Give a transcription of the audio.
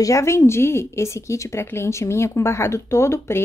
Eu já vendi esse kit pra cliente minha com barrado todo preto.